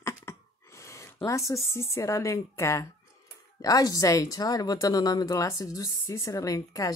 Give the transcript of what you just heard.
Laço Cícero Alencar. Ai, gente, olha, botando o nome do laço do Cícero Alencar.